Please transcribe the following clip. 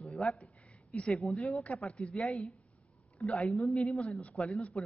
Debate. Y segundo, yo digo que a partir de ahí hay unos mínimos en los cuales nos ponemos.